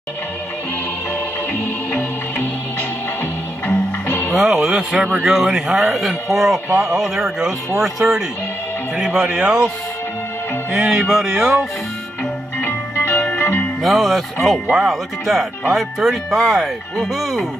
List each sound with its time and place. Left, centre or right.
1.9 s music: left
3.6 s music: left
4.4 s music: centre
5.2 s speech: centre
7.2 s music: centre
8.0 s speech: right
9.2 s music: centre
10.7 s music: centre
12.5 s music: left
13.8 s speech: centre